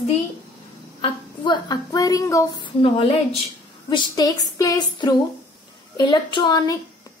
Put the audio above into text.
The acquiring of knowledge which takes place through electronic.